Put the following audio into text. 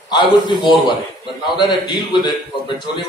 I would be more worried. But now that I deal with it for petroleum.